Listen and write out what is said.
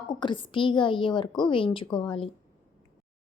క్రిస్పీగా అయ్యే వరకు వేయించుకోవాలి.